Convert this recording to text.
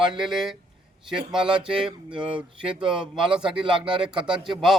वाढलेले शेतमालासाठी लागणारे खतांचे भाव.